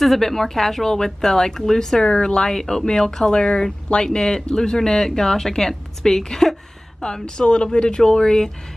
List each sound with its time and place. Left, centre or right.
0.2 s speech: centre
2.0 s speech: left
3.3 s speech: left; by 6.5 s centre
7.2 s speech: left